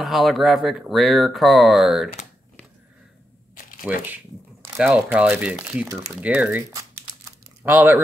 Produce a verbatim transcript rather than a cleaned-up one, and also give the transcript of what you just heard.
Holographic rare card, which that will probably be a keeper for Gary. Oh, that